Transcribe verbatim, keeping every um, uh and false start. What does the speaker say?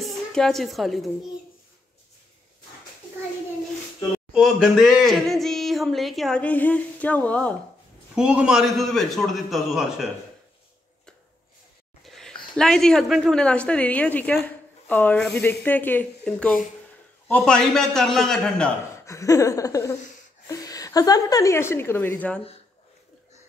क्या चीज़ खाली दूँ? चलो ओ गंदे। चलें जी, हम लेके आ गए हैं। क्या हुआ? फूक मारी तो ਵਿੱਚ ਸੁੱਟ ਦਿੱਤਾ ਤੂੰ ਹਰ ਸ਼ੈ। लाए जी, हस्बैंड को हमने नाश्ता दे दिया है, ठीक है, और अभी देखते हैं कि इनको। ओ भाई, मैं कर लांगा ठंडा। हसन बेटा, नहीं, ऐसे नहीं करो मेरी जान।